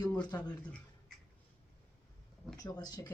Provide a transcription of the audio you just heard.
Yumurta kırdım. Çok az şeker.